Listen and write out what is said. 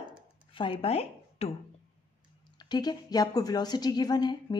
5/2। ठीक है, ये आपको वेलोसिटी गिवन है।